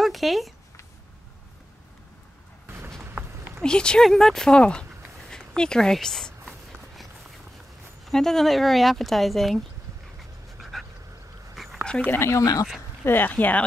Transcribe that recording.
Okay. What are you chewing mud for? You're gross. That doesn't look very appetizing. Shall we get it out of your mouth? Yeah, that